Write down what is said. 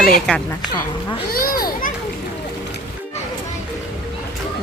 ะเลกันนะคะ